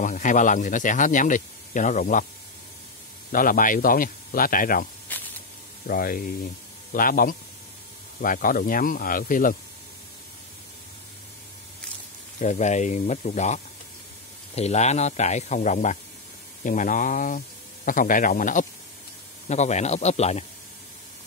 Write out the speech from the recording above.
2-3 lần thì nó sẽ hết nhám đi cho nó rụng lông. Đó là ba yếu tố nha: lá trải rộng, rồi lá bóng và có độ nhám ở phía lưng. Rồi về mít ruột đỏ thì lá nó trải không rộng bằng, nhưng mà nó không trải rộng mà nó úp, nó có vẻ nó úp úp lại nè.